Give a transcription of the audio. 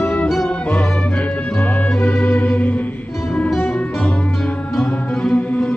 Ljubav med nami, ljubav med nami.